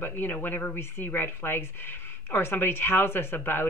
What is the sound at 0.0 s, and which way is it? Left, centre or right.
Speech, left.